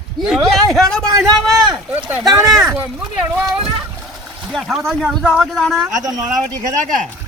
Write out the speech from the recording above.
ઈ ક્યાં હેડો બાયણા હવે. તાણે. ગામનું મેણું આવે ને. બેઠા બધા મેણું જ આવે કે તાણે. આ તો નોણાવટી ખરા કે?